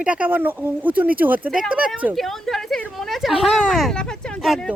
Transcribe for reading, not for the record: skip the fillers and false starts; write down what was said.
টাকা আবার উঁচু নিচু হচ্ছে, দেখতে পাচ্ছ? কেমন ধরেছে মনে আছে? হ্যাঁ, একদম।